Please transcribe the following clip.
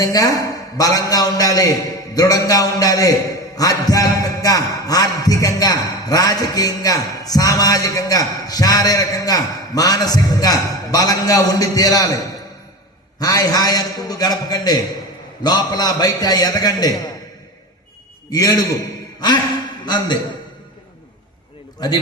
బలంగా ఉండాలి, దృఢంగా ఉండాలి. ఆధ్యాత్మికంగా, ఆర్థికంగా, రాజకీయంగా, సామాజికంగా, శారీరకంగా, మానసికంగా బలంగా ఉండి తీరాలి. హాయ్ హాయ్ అనుకుంటూ గడపకండి. లోపల బయట ఎదగండి. ఏనుగు అంది. అది.